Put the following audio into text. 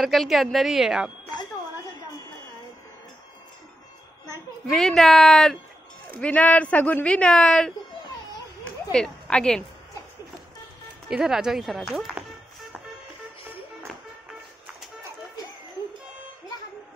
Circle के अंदर ही है आप। Winner winner Shagun winner. फिर अगेन इधर आ जाओ, इधर आ जाओ।